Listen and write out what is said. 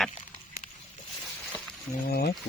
โอ้ย